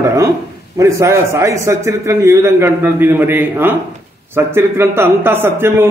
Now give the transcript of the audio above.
మరి సాయి సచ్చరిత్రని ఏ విధంగా అంటున్నారు దీన్ని? మరి సచ్చరిత్ర అంతా సత్యమే.